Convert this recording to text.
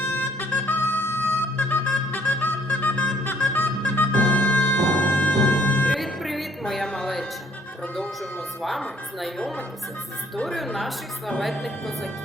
Привіт-привіт, моя малеча! Продовжуємо з вами знайомитися з історією наших славетних козаків.